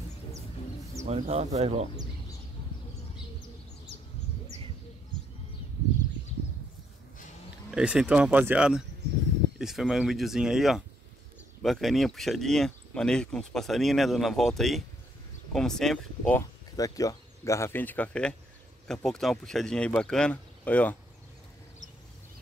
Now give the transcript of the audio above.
Olha, tá lá atrás, ó. É isso então, rapaziada. Esse foi mais um videozinho aí, ó. Bacaninha, puxadinha. Manejo com os passarinhos, né? Dando a volta aí. Como sempre, ó. Que tá aqui, ó. Garrafinha de café. Daqui a pouco tá uma puxadinha aí bacana. Olha, ó.